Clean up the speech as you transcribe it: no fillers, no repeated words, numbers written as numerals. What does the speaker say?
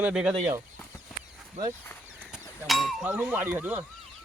તમે ભેગા થઈ જાઓ બસ. મૂર્ખા હું મારી હતું. હા.